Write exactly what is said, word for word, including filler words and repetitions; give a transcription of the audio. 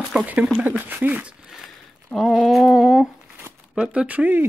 Give me back the treats. Oh, but the treats.